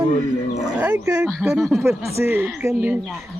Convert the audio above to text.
Ay, kan pala si Kali. Yun nga.